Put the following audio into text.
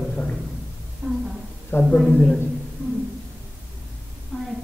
7.20 देना चाहिए।